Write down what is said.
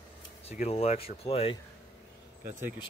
So you get a little extra play. Gotta take your